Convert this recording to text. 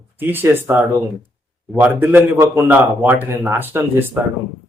తీసేస్తాడు, వర్ధిల్లనివ్వకుండా వాటిని నాశనం చేస్తాడు.